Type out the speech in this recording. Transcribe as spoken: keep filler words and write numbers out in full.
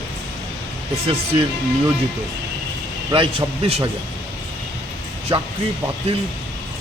এসএসসির নিয়োজিত প্রায় ছাব্বিশ হাজার চাকরি বাতিল।